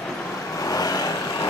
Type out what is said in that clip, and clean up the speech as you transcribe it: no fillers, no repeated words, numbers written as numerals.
(no speech)